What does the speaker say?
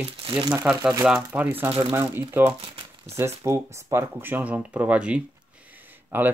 Jedna karta dla Paris Saint-Germain i to zespół z Parku Książąt prowadzi. Ale